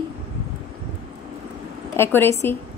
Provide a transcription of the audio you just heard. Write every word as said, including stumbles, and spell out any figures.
Accuracy.